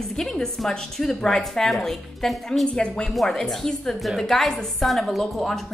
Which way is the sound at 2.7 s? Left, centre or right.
Centre.